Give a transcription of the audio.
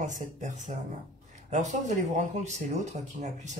À cette personne. Alors soit vous allez vous rendre compte que c'est l'autre qui n'a plus sa